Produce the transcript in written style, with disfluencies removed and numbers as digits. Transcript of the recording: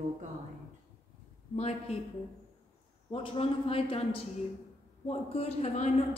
Your guide. My people, what wrong have I done to you? What good have I not